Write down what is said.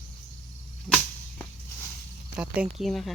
ตัดแต่งกิ่งนะคะ